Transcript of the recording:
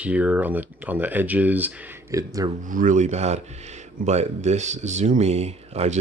Here on the edges, they're really bad. But this Tzumi,